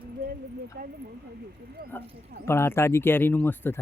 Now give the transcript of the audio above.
પણ આ તાજી કેરીનું મસ્ત થાય.